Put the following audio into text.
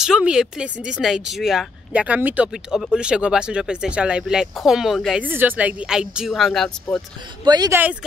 Show me a place in this Nigeria that can meet up with Olusegun Obasanjo Presidential Library. Like, come on, guys, this is just like the ideal hangout spot. But you guys.